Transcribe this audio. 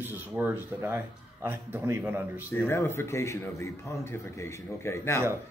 Uses words that I don't even understand. The ramification of the pontification. Okay, now,